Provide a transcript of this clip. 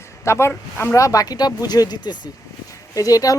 তারপর আমরা বাকিটা বুঝিয়ে দিতেছি। এই যে এটা হলো।